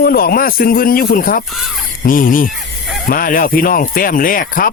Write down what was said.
มันออกมาซึนวึนอยู่พุ่นครับ นี่นี่ มาแล้วพี่น้องแต้มแรกครับ